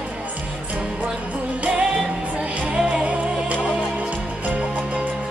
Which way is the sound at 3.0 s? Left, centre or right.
Right.